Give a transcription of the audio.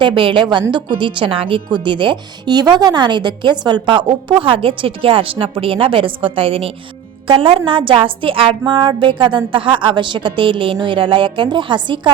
ಬೇಳೆ ಒಂದು ಕುದಿ ಚೆನ್ನಾಗಿ ಕುದ್ದಿದೆ. ಇವಾಗ ನಾನು ಇದಕ್ಕೆ ಸ್ವಲ್ಪ ಉಪ್ಪು ಹಾಗೆ ಚಿಟಿಕೆ ಅರಿಶಿನ ಪುಡಿಯನ್ನು ಬೆರೆಸ್ಕೊತಾ ಇದ್ದೀನಿ. ಕಲರ್ನ ಜಾಸ್ತಿ ಆ್ಯಡ್ ಮಾಡಬೇಕಾದಂತಹ ಅವಶ್ಯಕತೆ ಇಲ್ಲೇನೂ ಇರಲ್ಲ, ಯಾಕೆಂದರೆ ಹಸಿ.